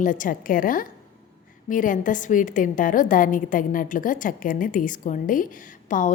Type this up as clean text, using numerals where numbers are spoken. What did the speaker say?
చక్కెర, మీరు ఎంత స్వీట్ తింటారో దానికి తగినట్లుగా చక్కెరని తీసుకోండి. పావు.